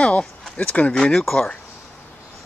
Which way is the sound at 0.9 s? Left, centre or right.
Centre.